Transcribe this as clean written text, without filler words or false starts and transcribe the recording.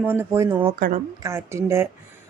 ഒന്ന് പോയി നോക്കണം കാറ്റിന്റെ.